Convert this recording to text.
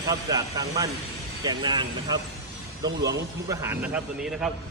ครับจากทางบ้านแก่งนางนะครับ ดงหลวงมุกดาหารนะครับตัวนี้นะครับ